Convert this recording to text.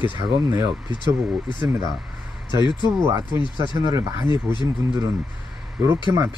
이렇게 작업 내역 비춰보고 있습니다. 자, 유튜브 아트원24 채널을 많이 보신 분들은 이렇게만.